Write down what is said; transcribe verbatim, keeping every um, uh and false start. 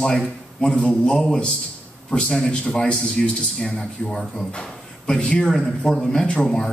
Like one of the lowest percentage devices used to scan that Q R code. But here in the Portland Metro market,